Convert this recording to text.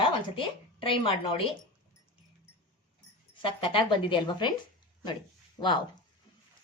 ಒಂದ್ಸತಿ ಟ್ರೈ ಮಾಡಿ ನೋಡಿ. ಸಖತ್ತಾಗಿ ಬಂದಿದೆ ಅಲ್ವಾ ಫ್ರೆಂಡ್ಸ್? ನೋಡಿ, ವಾವ್.